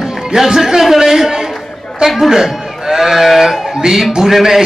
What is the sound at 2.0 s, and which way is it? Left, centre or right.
Speech, centre.